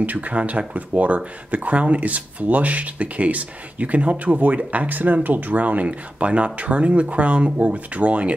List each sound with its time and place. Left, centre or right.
0.0 s speech: right